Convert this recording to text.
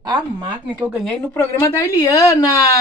A máquina que eu ganhei no programa da Eliana.